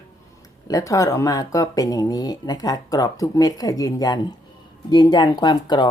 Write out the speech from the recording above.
และทอดออกมาก็เป็นอย่างนี้นะคะ กรอบทุกเม็ดค่ะยืนยันความกรอบ